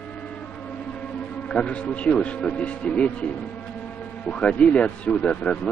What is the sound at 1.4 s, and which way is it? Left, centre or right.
Speech, centre.